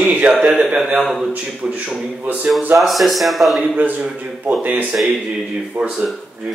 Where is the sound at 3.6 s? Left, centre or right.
Right.